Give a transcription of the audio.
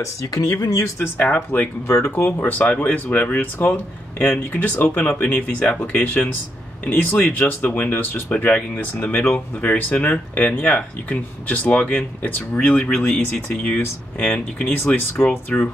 You can even use this app like vertical or sideways, whatever it's called, and you can just open up any of these applications and easily adjust the windows just by dragging this in the middle, the very center. And yeah, you can just log in. It's really, really easy to use, and you can easily scroll through.